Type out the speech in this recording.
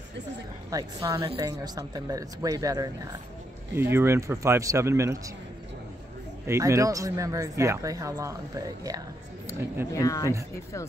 Like sauna thing or something, but it's way better than that. You were in for 5, 7 minutes? 8 minutes? I don't remember exactly how long, but yeah. And it feels